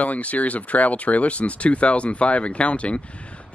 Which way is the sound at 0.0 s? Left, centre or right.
Left.